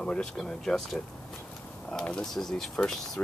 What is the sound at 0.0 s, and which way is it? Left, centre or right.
Speech, centre.